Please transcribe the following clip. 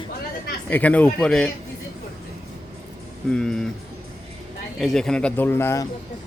এখানে উপরে এই যে এখানে একটা দোলনা।